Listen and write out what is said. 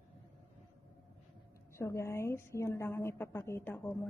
So guys, yun lang ang ipapakita ko muna.